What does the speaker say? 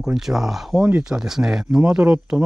こんにちは。本日はですね、ノマドロッドの